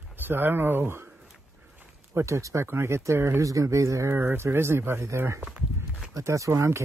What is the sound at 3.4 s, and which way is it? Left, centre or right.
Speech, right.